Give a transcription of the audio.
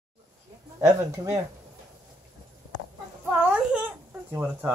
Evan, come here. Do you want to talk?